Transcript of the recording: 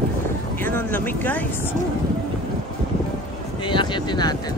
Yan ang lamig, guys. Eh, akyatin natin.